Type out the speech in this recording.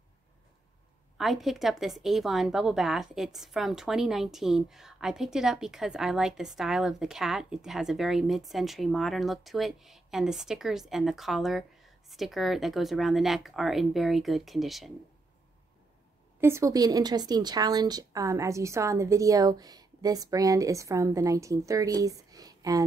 I picked up this Avon bubble bath. It's from 2019. I picked it up because I like the style of the cat. It has a very mid-century modern look to it, and the stickers and the collar sticker that goes around the neck are in very good condition. This will be an interesting challenge. As you saw in the video, this brand is from the 1930s, and